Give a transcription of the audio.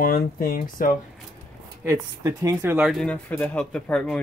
One thing, so it's the tanks are large enough for the health department.